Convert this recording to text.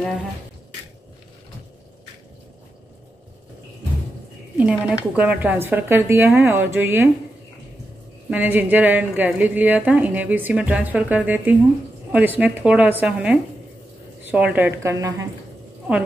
इन्हें मैंने कुकर में ट्रांसफ़र कर दिया है और जो ये मैंने ginger and garlic लिया था इन्हें भी इसी में ट्रांसफ़र कर देती हूँ। और इसमें थोड़ा सा हमें सॉल्ट ऐड करना है और।